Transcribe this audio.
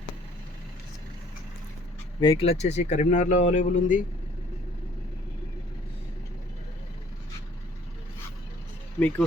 Vehicle వచ్చేసి కరీంనగర్లో available ఉంది. మీకు.